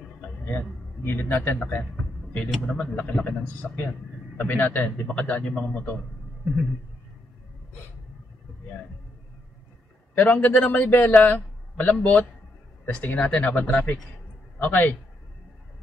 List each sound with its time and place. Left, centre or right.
0.5 s a man's voice: left
2.6 s a man's voice: centre
10.1 s a man's voice: left